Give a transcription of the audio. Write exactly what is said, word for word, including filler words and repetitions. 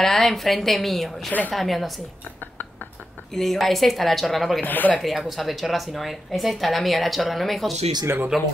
Parada enfrente mío. Y yo la estaba mirando así. Y le digo, ah, es esta la chorra, ¿no? Porque tampoco la quería acusar de chorra si no era. Es esta la amiga, la chorra. No me dijo. Sí, sí, la encontramos.